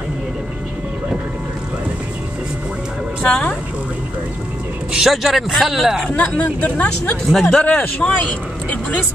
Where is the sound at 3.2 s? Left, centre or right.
Left.